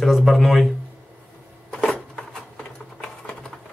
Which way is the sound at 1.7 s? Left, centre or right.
Centre.